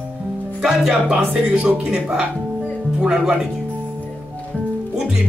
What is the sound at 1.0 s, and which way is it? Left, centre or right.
Speech, right.